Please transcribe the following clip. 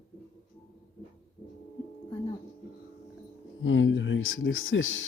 হয়ে গেছে, দেখছিস?